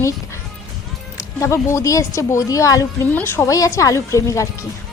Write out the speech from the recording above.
তারপর বৌদি এসছে, বৌদিও আলু প্রেমিক, মানে সবাই আছে আলু প্রেমিক আর কি।